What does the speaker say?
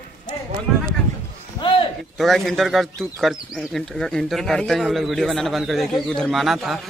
तो guys inter करते ही हम लोग वीडियो बनाना बंद कर दिए क्योंकि उधर माना था।